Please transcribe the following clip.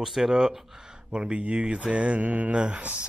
Setup. I'm going to be using